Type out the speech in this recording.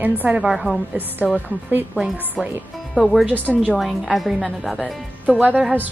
Inside of our home is still a complete blank slate, but we're just enjoying every minute of it. The weather has